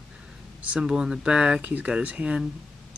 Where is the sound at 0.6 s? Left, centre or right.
Centre.